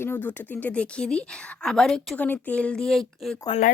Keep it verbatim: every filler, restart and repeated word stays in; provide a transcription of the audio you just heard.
দুটো তিনটে দেখিয়ে দিই। আবার একটুখানি তেল দিয়ে এই কলার।